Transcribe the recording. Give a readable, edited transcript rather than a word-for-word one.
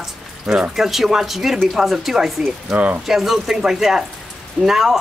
Yeah. Because she wants you to be positive too, I see. Oh. She has little things like that. Now.